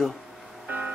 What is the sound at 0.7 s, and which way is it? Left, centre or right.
Music, right.